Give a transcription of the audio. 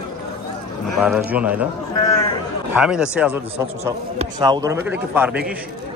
Бараҷон айда. Ҳамина 3200 сум савдо мекунад, ки фарбегиш.